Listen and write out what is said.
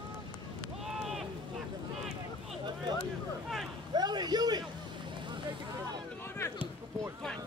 Ellie, Huey! Good boy.